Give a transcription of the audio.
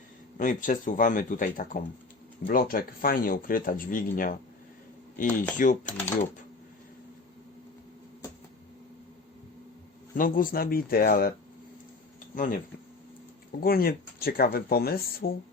No i przesuwamy tutaj taką bloczek, fajnie ukryta dźwignia. I ziup, ziup. No guz nabity, ale no nie wiem. Ogólnie ciekawy pomysł.